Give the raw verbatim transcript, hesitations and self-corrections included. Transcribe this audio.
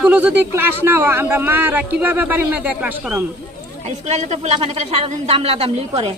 স্কুলে যদি ক্লাস না হয়, আমরা মারা কিভাবে বাড়ির মধ্যে ক্লাস করাম? আর স্কুলে তো পোলাপানে খালি সারাদিন দামলা দামলি করে।